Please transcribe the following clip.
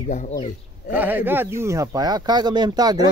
Olha. Carregadinho, rapaz. A carga mesmo tá grande.